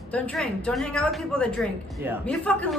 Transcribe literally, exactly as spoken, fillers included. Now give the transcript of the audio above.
Don't drink. Don't hang out with people that drink. Yeah. Be a fucking